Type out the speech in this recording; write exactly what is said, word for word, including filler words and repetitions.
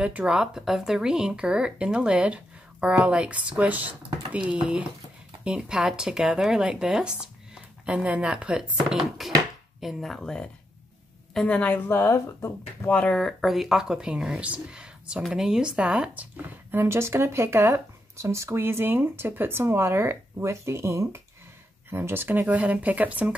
A drop of the re-inker in the lid, or I'll like squish the ink pad together like this, and then that puts ink in that lid. And then I love the water or the aqua painters. So I'm gonna use that, and I'm just gonna pick up, so I'm squeezing to put some water with the ink, and I'm just gonna go ahead and pick up some